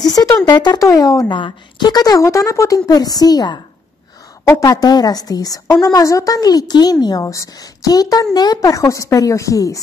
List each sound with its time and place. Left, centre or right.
0.0 s a sound: left
0.5 s speech: left
0.7 s a woman's voice: left
1.3 s a woman's voice: left
2.1 s a woman's voice: left
2.9 s a woman's voice: left
4.5 s a woman's voice: left